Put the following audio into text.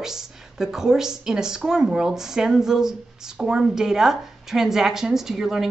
The course in a SCORM world sends little SCORM data transactions to your learning.